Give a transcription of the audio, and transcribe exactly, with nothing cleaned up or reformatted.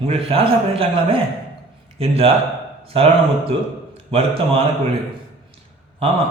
உங்களை ட்ரான்ஸ்ஃபர் பண்ணிட்டாங்களாமே என்றார் சரவணமுத்து வருத்தமான குரலில். ஆமாம்.